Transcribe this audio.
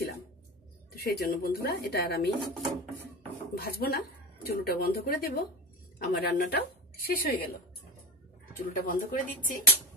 তো সেই জন্য বন্ধুরা এটা আর আমি ভাজবো না, চুলোটা বন্ধ করে দেব। আমার রান্নাটাও শেষ হয়ে গেল। চুলোটা বন্ধ করে দিচ্ছি।